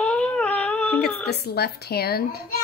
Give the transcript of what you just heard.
I think it's this left hand.